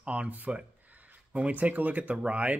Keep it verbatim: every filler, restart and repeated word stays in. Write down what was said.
on foot. When we take a look at the ride,